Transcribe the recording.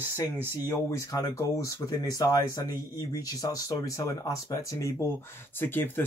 Sings, he always kind of goes within his eyes and he reaches that storytelling aspect and able to give the